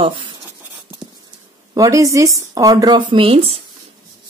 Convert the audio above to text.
What is this order of means?